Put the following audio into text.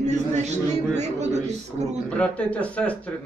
Не знайшли виходу із скрути. Брати та сестри.